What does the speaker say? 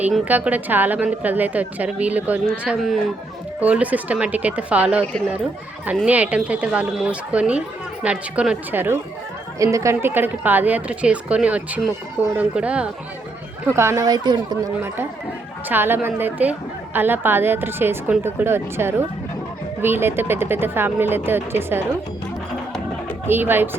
ఇంకా కూడా చాలామంది ప్రజలైతే వచ్చారు. వీళ్ళు కొంచెం ఓల్డ్ సిస్టమేటిక్ అయితే ఫాలో అవుతున్నారు. అన్ని ఐటమ్స్ అయితే వాళ్ళు మోసుకొని నడుచుకొని వచ్చారు. ఎందుకంటే ఇక్కడికి పాదయాత్ర చేసుకొని వచ్చి మొక్కుకోవడం కూడా ఒక ఆనవాయితీ ఉంటుందన్నమాట. చాలామంది అయితే అలా పాదయాత్ర చేసుకుంటూ కూడా వచ్చారు. వీళ్ళైతే పెద్ద పెద్ద ఫ్యామిలీలు అయితే వచ్చేసారు. ఈ వైబ్స్.